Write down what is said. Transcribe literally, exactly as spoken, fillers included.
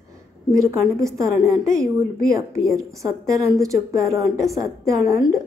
మీరు కనిపిస్తారని అంటే you will be appear. Satyanand చెప్పారు అంటే సత్యానంద్.